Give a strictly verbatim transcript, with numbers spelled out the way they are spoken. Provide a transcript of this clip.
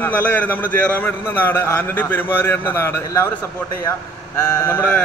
നല്ല കാര്യം, നമ്മുടെ ജയറാമേട്ടന്റെ നാട്, ആന്റണി പെരുമ്പാവൂരേട്ടന്റെ നാട്, എല്ലാവരും സപ്പോർട്ട് ചെയ്യുക. നമ്മുടെ.